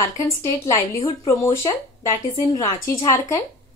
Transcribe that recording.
Jharkhand State Livelihood Promotion, that is in Ranchi, Jharkhand.